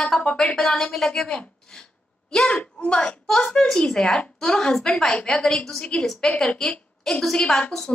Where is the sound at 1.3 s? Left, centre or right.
Left.